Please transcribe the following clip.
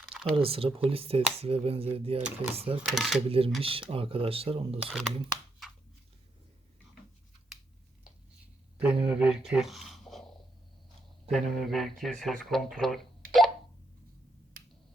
Ara sıra polis telsizi ve benzeri diğer tesisler karışabilirmiş arkadaşlar. Onu da söyleyeyim. Deneme 1 2. Deneme 1 2 ses kontrol.